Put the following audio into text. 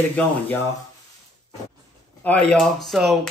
Get it going, y'all. All right, y'all. So